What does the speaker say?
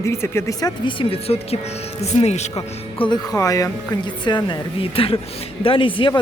Дивіться, 58% знижка. Колихає кондиціонер, вітер. Далі Зєва.